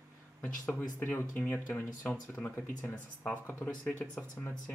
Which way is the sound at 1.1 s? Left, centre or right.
Left.